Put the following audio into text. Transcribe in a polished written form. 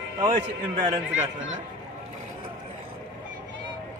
तवे इम्बैलेंस गसान।